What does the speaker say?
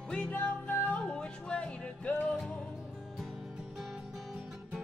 We don't know which way to go.